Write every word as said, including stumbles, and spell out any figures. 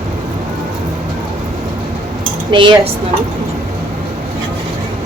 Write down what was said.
నెయ్యి వేస్తున్నాను.